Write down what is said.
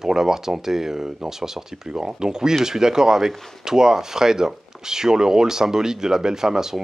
Pour l'avoir tenté, n'en soit sorti plus grand. Donc oui, je suis d'accord avec toi, Fred, sur le rôle symbolique de la belle femme à son